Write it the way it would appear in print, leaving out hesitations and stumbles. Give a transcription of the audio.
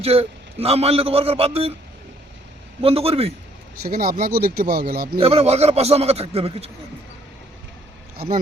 যে না মানলে তো ওয়ার্কার বাধ্য বন্ধ করবি। সেখানে আপনাকেও দেখতে পাওয়া গেল। আপনি এবারে ওয়ার্কার পাশে আমাকে থাকতে হবে, কিছু করার নেই। আপনার।